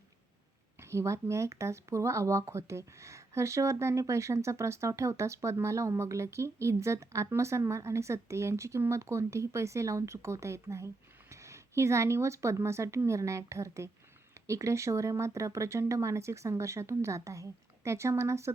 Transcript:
ही बातमी ऐकताच पूर्वा अवाक होते. हर्षवर्धनने पैशांचा प्रस्ताव ठेवताच पद्माला उमगलं की इज्जत, आत्मसन्मान आणि सत्य यांची किंमत कोणतेही पैसे लावून चुकवता येत नाही. ही जाणीवच पद्मासाठी निर्णायक ठरते. इकडे शौर्य मात्र प्रचंड मानसिक संघर्षातून जात आहे. त्याच्या मनात.